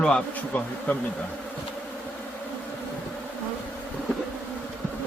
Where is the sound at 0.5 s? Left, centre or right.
Left.